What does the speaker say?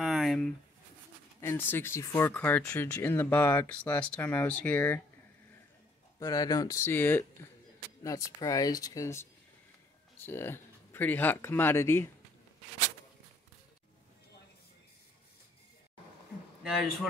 Time N64 cartridge in the box last time I was here, but I don't see it. Not surprised, because it's a pretty hot commodity. Now I just want